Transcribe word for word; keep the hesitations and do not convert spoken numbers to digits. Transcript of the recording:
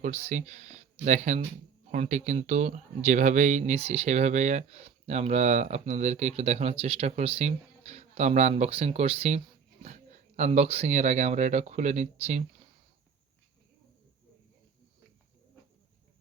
করছি। দেখেন, ফোনটি কিন্তু যেভাবেই নিচ্ছি সেভাবেই আমরা আপনাদেরকে একটু দেখানোর চেষ্টা করছি। তো আমরা আনবক্সিং করছি। আনবক্সিংয়ের আগে আমরা এটা খুলে নিচ্ছি।